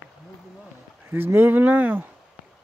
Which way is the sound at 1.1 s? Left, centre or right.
Right.